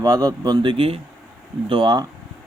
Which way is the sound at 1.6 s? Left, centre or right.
Right.